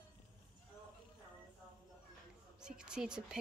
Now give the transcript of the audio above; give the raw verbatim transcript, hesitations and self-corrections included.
So you can see it's a